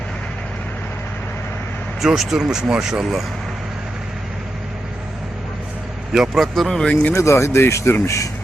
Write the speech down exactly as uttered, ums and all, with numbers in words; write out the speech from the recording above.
Coşturmuş maşallah. Yaprakların rengini dahi değiştirmiş.